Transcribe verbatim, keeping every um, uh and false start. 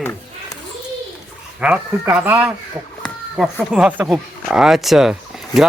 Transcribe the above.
আর খুব কাদা, কষ্ট খুব হচ্ছে খুব। আচ্ছা।